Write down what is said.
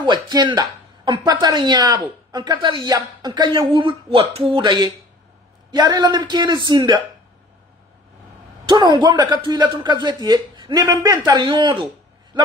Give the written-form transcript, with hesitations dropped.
Wa kẽnda n pa tar yãabo, n ka tar yam, n ka yã wubr wa tʋʋda ye. Yaa rẽ la neb kẽer n sĩnda. Tõnd sẽn gomda ka tʋɩ la tõnd ka zoet ye. Neb n be n tar yõodo. La.